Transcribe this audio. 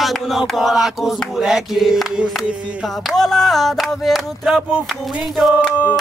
Não cola com os moleque. Você fica bolada ao ver o trampo fluindo. Eu